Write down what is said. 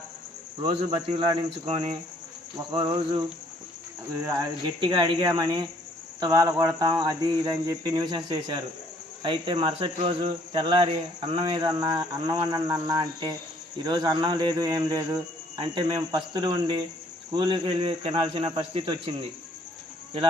రోజు బతిలాడించుకొని ఒకరోజు గట్టిగా అడిగామని వాళ్ళ కొడతాం అది ఇది అని చెప్పి న్యూసెన్స్ చేశారు. అయితే మరుసటి రోజు తెల్లారి అన్నం ఏదన్నా, అన్నం అన్న అంటే ఈరోజు అన్నం లేదు ఏం లేదు అంటే మేము పస్తులు ఉండి స్కూల్కి వెళ్ళి తినాల్సిన పరిస్థితి వచ్చింది. ఇలా.